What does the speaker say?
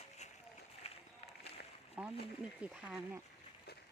อ๋อ มีกี่ทางเนี่ย